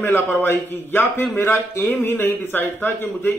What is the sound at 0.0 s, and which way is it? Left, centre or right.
Speech, left.